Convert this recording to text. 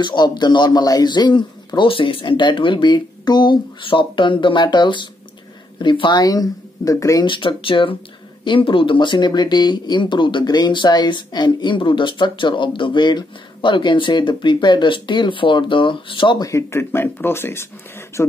Of the normalizing process, and that will be to soften the metals, refine the grain structure, improve the machinability, improve the grain size, and improve the structure of the weld, or you can say the prepare the steel for the sub heat treatment process. So